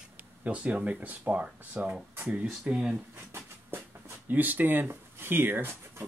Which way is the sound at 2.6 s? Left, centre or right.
Centre.